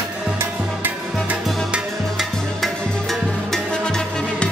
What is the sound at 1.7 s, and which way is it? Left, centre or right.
Music, centre.